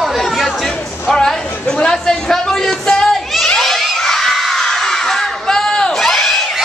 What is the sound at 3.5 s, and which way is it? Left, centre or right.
Children shouting, centre.